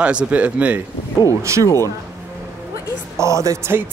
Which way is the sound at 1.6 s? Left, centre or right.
Left.